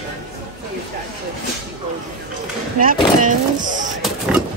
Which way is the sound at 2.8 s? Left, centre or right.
Right.